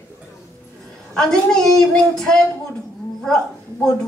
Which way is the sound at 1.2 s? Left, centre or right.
Centre.